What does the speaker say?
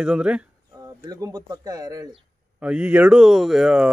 ಇದು ಅಂದರೆ ಬಿಳಗುಂಬದ ಪಕ್ಕ ಎರೆಹಳ್ಳಿ. ಈಗ ಎರಡು.